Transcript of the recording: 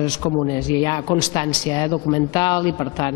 Comunes. I hi ha constància documental i, per tant,